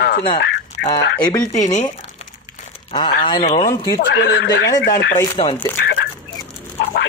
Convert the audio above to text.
ఇచ్చిన ఎబిలిటీని ఆయన రుణం తీర్చుకోలేదే కానీ దాని ప్రయత్నం అంతే.